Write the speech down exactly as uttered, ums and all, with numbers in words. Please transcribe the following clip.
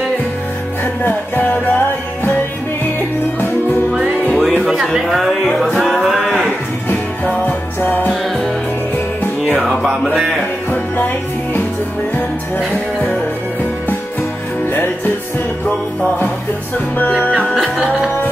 ขนาดดารายังไม่มี โอ้ยเขาซื้อให้เขาซื้อให้ ที่ดีต่อใจ เนี่ยเอาปลามาแลก คนไหนที่จะเหมือนเธอ และจะซื่อตรงต่อกันเสมอ เล็บดำนะ